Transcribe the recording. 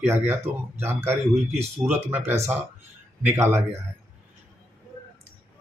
किया गया तो जानकारी हुई कि सूरत में पैसा निकाला गया है।